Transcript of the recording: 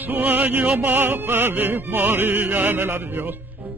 Sueño más feliz moría en el adiós.